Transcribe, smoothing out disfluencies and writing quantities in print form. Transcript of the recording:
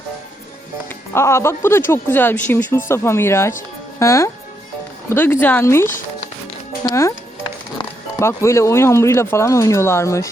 Aa bak bu da çok güzel bir şeymiş Mustafa Miraç. Ha? Bu da güzelmiş. Ha? Bak böyle oyun hamuruyla falan oynuyorlarmış.